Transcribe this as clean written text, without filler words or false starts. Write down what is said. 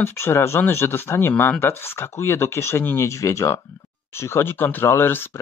Przerażony, że dostanie mandat, wskakuje do kieszeni niedźwiedzia. Przychodzi kontroler,